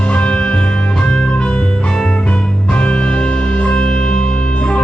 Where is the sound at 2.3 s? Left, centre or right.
Left.